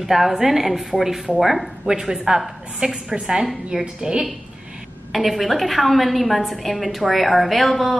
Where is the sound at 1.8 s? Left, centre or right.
Centre.